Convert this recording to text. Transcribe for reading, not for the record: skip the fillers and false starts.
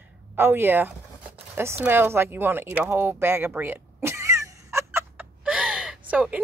Oh yeah, that smells like you want to eat a whole bag of bread. So.